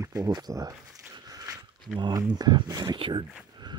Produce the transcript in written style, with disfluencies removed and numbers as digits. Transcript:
People with the long manicured.